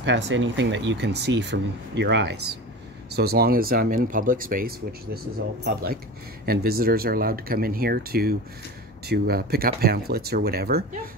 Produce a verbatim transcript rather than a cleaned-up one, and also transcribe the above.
Anything that you can see from your eyes. So as long as I'm in public space, which this is all public, and visitors are allowed to come in here to to uh, pick up pamphlets or whatever. Yeah.